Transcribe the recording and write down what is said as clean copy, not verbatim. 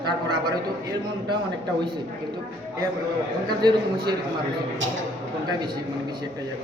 তারপর আবার হয়তো এর মনটা অনেকটা হয়েছে, কিন্তু ওখানকার যেরকম হয়েছে এরকম আর হয়েছে না। ওখানকার বেশি, মানে বেশি একটা ইয়ে।